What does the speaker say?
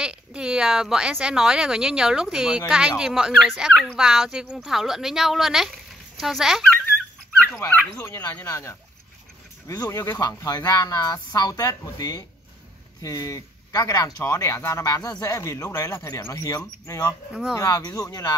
Thì bọn em sẽ nói này, gọi như nhiều lúc thì các anh thì mọi người sẽ cùng vào thì cùng thảo luận với nhau luôn đấy cho dễ. Chứ không phải là ví dụ như là như nào nhỉ? Ví dụ như cái khoảng thời gian sau Tết một tí thì các cái đàn chó đẻ ra nó bán rất dễ, vì lúc đấy là thời điểm nó hiếm, đúng không? Đúng rồi. Nhưng mà ví dụ như là.